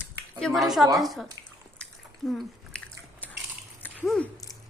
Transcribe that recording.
ত্রিপুরা সব জিনিস। হুম। হুম।